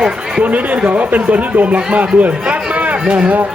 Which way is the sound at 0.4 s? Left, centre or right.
Right.